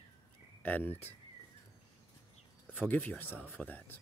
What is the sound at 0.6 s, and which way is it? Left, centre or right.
Speech, left.